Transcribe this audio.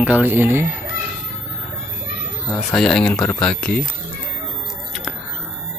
Kali ini saya ingin berbagi.